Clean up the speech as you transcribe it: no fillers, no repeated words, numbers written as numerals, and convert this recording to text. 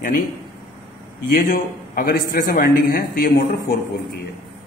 यानी ये जो अगर इस तरह से वाइंडिंग है तो ये मोटर 4 पोल की है।